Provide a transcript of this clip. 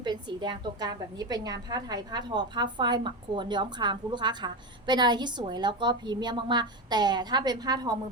เป็นสีแดงตรงกลางแบบนี้เป็นงานผ้าไทยผ้าทอผ้าฝ้ายหมักโคลนย้อมครามคุณลูกค้าค่ะเป็นอะไรที่สวยแล้วก็พรีเมียมมากๆ แต่ถ้าเป็นผ้าทอมือ